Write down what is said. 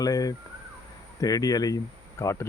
തേടിയലയും കാട്ടിൽ.